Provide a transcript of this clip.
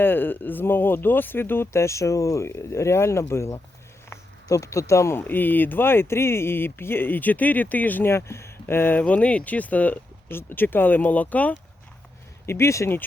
З мого досвіду, те, що реально було. Тобто там і 2, і 3, і 5, і 4 тижні вони чисто чекали молока і більше нічого.